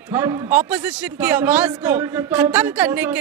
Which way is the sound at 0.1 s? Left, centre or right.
Centre.